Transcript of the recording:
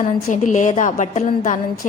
చేయండి, లేదా బట్టలను దానం చేయండి.